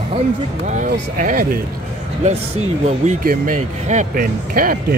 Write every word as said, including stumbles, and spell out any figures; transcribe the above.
hundred wilds added. Let's see what we can make happen. Captain.